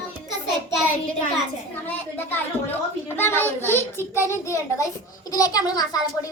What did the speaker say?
ഒക്കെ സെറ്റ് ആയിട്ട് കാണിച്ചു. നമ്മള് ഇതൊക്കെ ആയിട്ടുണ്ട്. അപ്പൊ നമ്മൾ ഈ ചിക്കൻ ഇത് കണ്ടോ ഗൈസ്, ഇതിലേക്ക് നമ്മൾ മസാലപ്പൊടി.